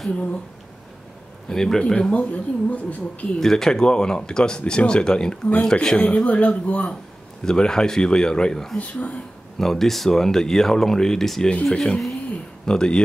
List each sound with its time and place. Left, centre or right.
1.5 s speech: centre
2.1 s speech: left
3.3 s speech: centre
6.2 s speech: left
7.4 s speech: centre
8.7 s speech: left
9.6 s speech: centre